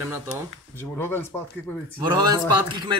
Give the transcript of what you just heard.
Jdem na to. Že od hoven zpátky k medicíně. Od hoven zpátky k.